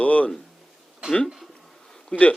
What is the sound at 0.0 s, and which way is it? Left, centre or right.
Speech, left.